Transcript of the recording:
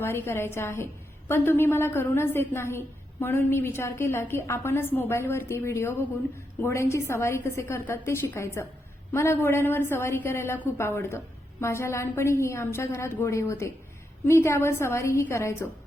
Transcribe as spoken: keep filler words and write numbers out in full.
सवारी करायचं आहे, पण तुम्ही मला करूनच देत नाही. म्हणून मी विचार केला की आपणच मोबाईलवरती व्हिडिओ बघून घोड्यांची सवारी कसे करतात ते शिकायचं. मला घोड्यांवर सवारी करायला खूप आवडतं. माझ्या लहानपणीही आमच्या घरात घोडे होते. मी त्यावर सवारीही करायचो.